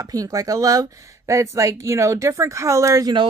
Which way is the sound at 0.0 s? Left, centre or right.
Right.